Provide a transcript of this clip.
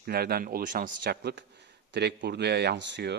Oluşan sıcaklık direkt buraya yansıyor.